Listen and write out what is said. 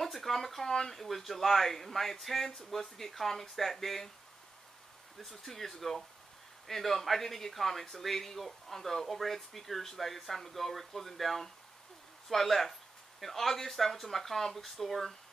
Went to Comicon. It was July, and my intent was to get comics that day. This was 2 years ago. And I didn't get comics. A lady on the overhead speaker, she's like, it's time to go. We're closing down. So I left. In August, I went to my comic book store.